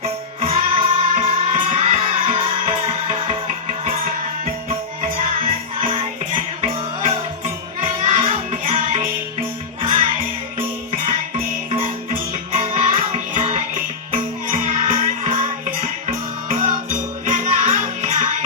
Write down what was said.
चला सारे जण हो गुण गाऊया रे, भारत देशाचे संगीत गाऊया रे. चला सारे जण हो गुण गाऊया.